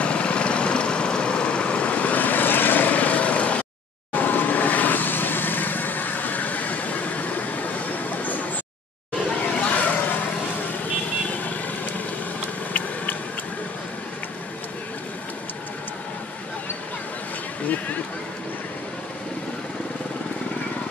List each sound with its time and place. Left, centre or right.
0.0 s vehicle: left
4.1 s vehicle: left
9.3 s hubbub: left
9.9 s vehicle: left
11.2 s vehicle: left
17.6 s a sound: left